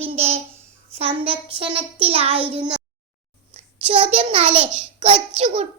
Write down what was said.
സംരക്ഷണത്തിലായിരുന്നു. ചോദ്യം 4. കൊച്ചു.